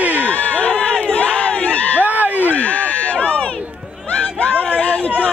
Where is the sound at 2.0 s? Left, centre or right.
Right.